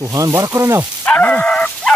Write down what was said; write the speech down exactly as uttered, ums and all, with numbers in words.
Empurrando, bora, coronel. Bora.